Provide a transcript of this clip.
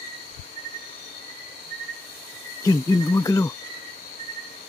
Yun, gumagalaw.